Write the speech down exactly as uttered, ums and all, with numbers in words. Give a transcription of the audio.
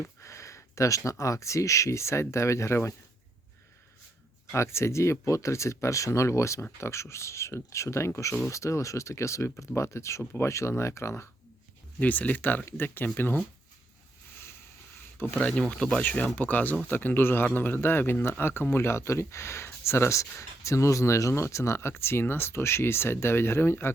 Теж на акції шістдесят дев'ять гривень. Акція діє по тридцять перше нуль восьме. Так що швиденько, щоб ви встигли щось таке собі придбати, що побачили на екранах. Дивіться, ліхтар для кемпінгу. Попередньому, хто бачив, я вам показував. Так він дуже гарно виглядає, він на акумуляторі. Зараз ціну знижено, ціна акційна сто шістдесят дев'ять гривень.